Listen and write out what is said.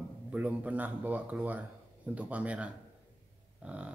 Belum pernah bawa keluar untuk pameran.